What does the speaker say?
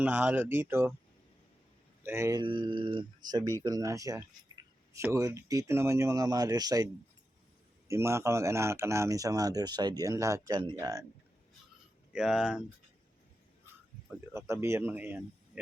Nahalo dito dahil sa Bicol nga siya. So dito naman yung mga mother side, yung mga kamag-anakan namin sa mother side, yan lahat yan, yan. Yan. Magkakatabi yan mga yan.